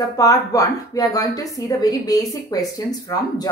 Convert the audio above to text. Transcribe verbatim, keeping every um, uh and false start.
Part one, we are going to see the very basic questions from